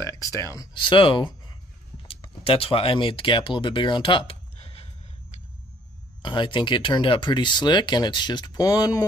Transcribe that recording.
Down. So that's why I made the gap a little bit bigger on top. I think it turned out pretty slick, and it's just one more.